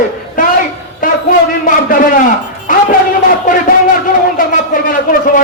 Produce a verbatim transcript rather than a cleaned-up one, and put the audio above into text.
তাই তার কোনোদিন মাপ যাবে না। আমরা যদি মাফ করি, বাংলার জনগণ তার মাফ করবে না কোনো সময়।